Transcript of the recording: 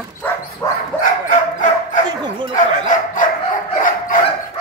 Khỏe kinh khủng luôn, nó khỏe lắm.